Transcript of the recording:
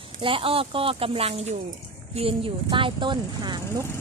และอ้อก็กำลังยืนอยู่ใต้ต้นหางนก